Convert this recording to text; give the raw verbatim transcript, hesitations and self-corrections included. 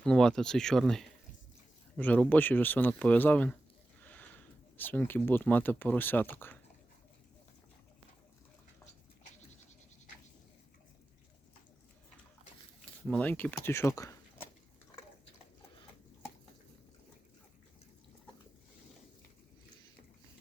Планувати цей чорний. Вже робочий, вже свинок пов'язав він. Свинки будуть мати поросяток. Маленький потічок.